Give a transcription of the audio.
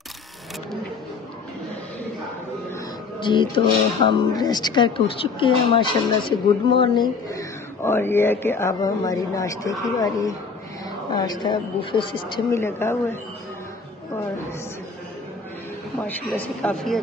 जी तो हम रेस्ट करके उठ चुके हैं माशाल्लाह से, गुड मॉर्निंग। और यह है कि अब हमारी नाश्ते की बारी है। नाश्ता बुफे सिस्टम ही लगा हुआ है और माशाल्लाह से काफ़ी।